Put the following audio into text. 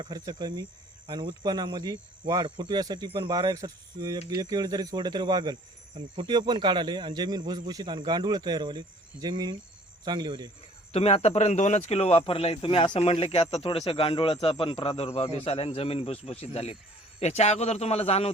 खर्च कमी आणि उत्पन्नामध्ये वाढ. फुटव्यासाठी पण 12 61 एक एक वेळ जरी सोडलं तरी वागल आणि फुटवे पण काढाले आणि जमीन भुसभुशीत आणि गांडूळ तयार व्हाली, जमीन चांगली होली. तुम्ही आतापर्यंत 2च किलो वापरलाय. तुम्ही असं म्हटलं की आता थोडंसं गांडुळाचा पण प्रादुर्भाव दिसायला आणि जमीन भुसभुशीत झाली. याच्या अगोदर तुम्हाला जाणवत?